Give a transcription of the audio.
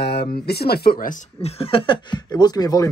This is my footrest. It was going to be a volume